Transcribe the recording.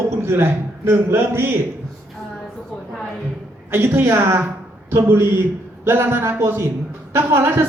คุณคืออะไรหนึ่งเริ่มที่ สุโขทัย อยุธยาธนบุรี และรัตนโกสินทร์นครราช